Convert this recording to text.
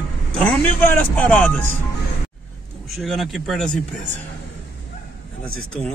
Tome várias paradas. Estamos chegando aqui perto das empresas. Elas estão lá.